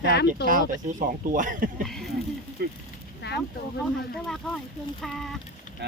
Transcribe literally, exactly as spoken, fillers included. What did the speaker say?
เก้าเจ็ดเก้าแต่ซื้อสองตัว สามตัว เขาให้แต่ว่าเขาให้เครื่องคา